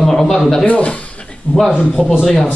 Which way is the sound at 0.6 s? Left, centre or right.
Left.